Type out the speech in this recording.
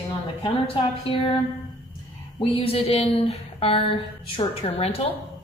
On the countertop here, we use it in our short-term rental.